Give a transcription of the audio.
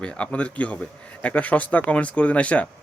আপনাদের কি হবে? একটা সস্তা কমেন্টস করে দিন আইসা।